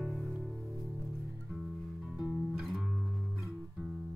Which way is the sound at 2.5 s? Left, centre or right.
Centre.